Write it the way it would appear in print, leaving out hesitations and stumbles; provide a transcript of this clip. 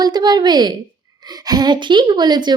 বলতে পারবে? হ্যাঁ, ঠিক বলেছো।